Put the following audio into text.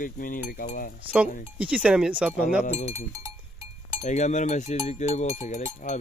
Ekmeğini yedik Allah. Son 2 sene mi satman ne yaptın? Allah razı olsun. Peygamber mesleği dedikleri bu olsa gerek. Abi.